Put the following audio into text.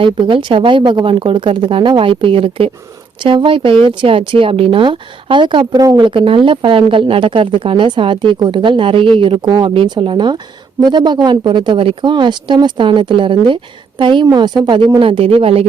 வாய்ப்புகள் செவ்வாய் பகவான் கொடுக்கறதுக்கான வாய்ப்பு இருக்குது. செவ்வாய் பெயர்ச்சி ஆச்சு அப்படின்னா அதுக்கப்புறம் உங்களுக்கு நல்ல பலன்கள் நடக்கிறதுக்கான சாத்தியக்கூறுகள் நிறைய இருக்கும் அப்படின்னு சொல்லலாம். புத பகவான் பொறுத்த வரைக்கும் அஷ்டமஸ்தானத்திலிருந்து தை மாதம் 13ஆம் தேதி விலகி.